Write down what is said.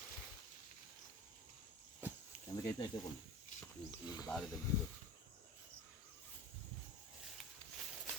కిందకైతే అయితే కొన్ని బాగా దగ్గర.